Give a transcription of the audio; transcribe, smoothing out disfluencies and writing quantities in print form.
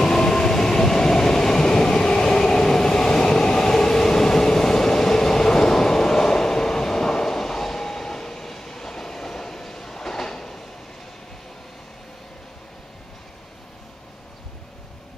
(no speech)